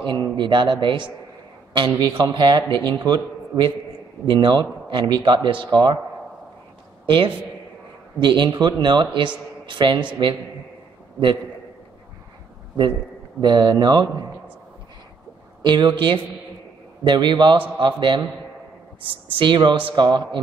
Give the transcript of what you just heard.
In the database, and we compare the input with the node and we got the score. If the input node is friends with the node, it will give the results of them zero score.